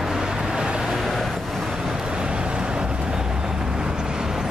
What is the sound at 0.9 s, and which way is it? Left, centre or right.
Vehicle, centre.